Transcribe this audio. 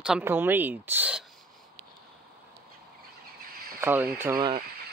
Temple Meads, according to that.